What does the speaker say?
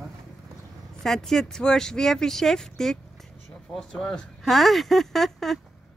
Seid ihr zwei schwer beschäftigt? Schaut fast so aus. Ha?